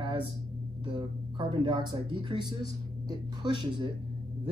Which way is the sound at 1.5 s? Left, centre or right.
Centre.